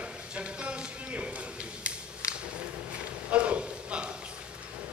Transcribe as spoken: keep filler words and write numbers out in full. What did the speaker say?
若干渋みを感じる。あと、まあ。